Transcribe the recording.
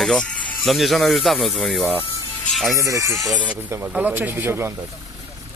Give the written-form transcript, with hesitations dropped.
Do mnie żona już dawno dzwoniła, ale nie będę się wypowiadał na ten temat, bo nie będzie oglądać.